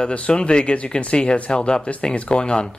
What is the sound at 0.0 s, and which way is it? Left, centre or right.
Speech, left.